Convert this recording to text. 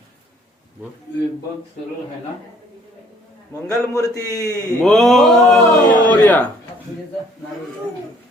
बघ, सरळ आहे ना. मंगलमूर्ती. मोरया.